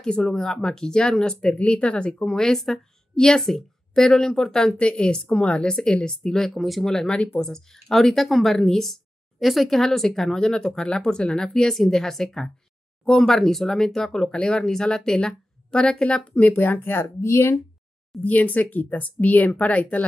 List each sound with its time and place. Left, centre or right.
0.2 s a woman's voice: centre
16.3 s speech: left
17.2 s speech: left
18.2 s speech: left